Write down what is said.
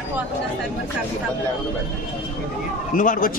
నువ్వు వాడికి వచ్చి.